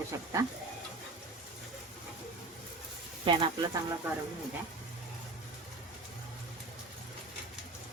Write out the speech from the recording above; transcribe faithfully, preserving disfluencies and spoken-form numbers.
शकता. पॅन आपला चांगला गरम होऊ द्या.